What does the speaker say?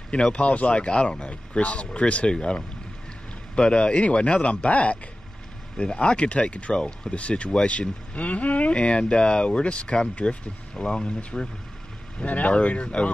You know, Paul's like, I don't know, Chris who? I don't know. But anyway, now that I'm back, then I can take control of the situation. And we're just kind of drifting along in this river. There's a bird over